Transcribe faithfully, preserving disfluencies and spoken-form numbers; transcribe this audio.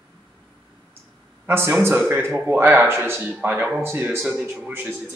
那使用者可以透过 I R 学习，把遥控器的设定全部学习。